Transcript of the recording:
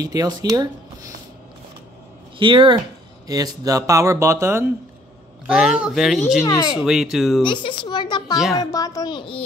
Details here. Here is the power button. Very, very ingenious way to. This is where the power button is.